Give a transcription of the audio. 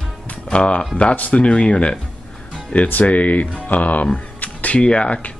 That's the new unit. It's a TEAC.